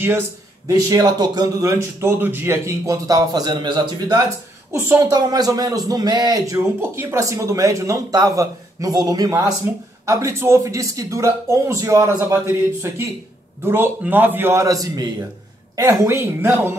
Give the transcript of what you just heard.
Dias, deixei ela tocando durante todo o dia aqui enquanto estava fazendo minhas atividades. O som estava mais ou menos no médio, um pouquinho para cima do médio, não estava no volume máximo. A Blitzwolf disse que dura 11 horas a bateria disso aqui, durou 9 horas e meia. É ruim? Não, não.